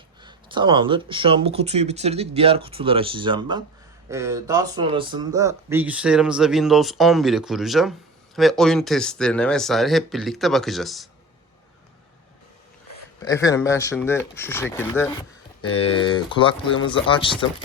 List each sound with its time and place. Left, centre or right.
0.2 s speech: centre
12.9 s speech: centre